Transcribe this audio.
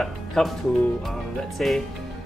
Help to, let's say,